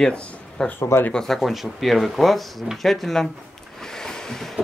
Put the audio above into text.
Так что Владик у нас окончил первый класс. Замечательно.